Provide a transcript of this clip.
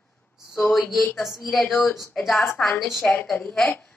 सो ये तस्वीर है जो एजाज खान ने शेयर करी है।